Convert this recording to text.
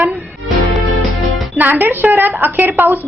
नांदेड शहरात अखेर पाऊस.